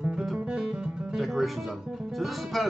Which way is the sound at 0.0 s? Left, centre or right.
Centre.